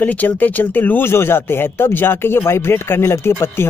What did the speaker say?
कली चलते चलते लूज हो जाते हैं, तब जाके ये वाइब्रेट करने लगती है पत्ती।